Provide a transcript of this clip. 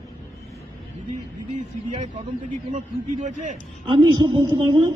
দিদি, সিবিআই তদন্তে কি কোনো ত্রুটি রয়েছে? আমি এসব বলতে পারবো না।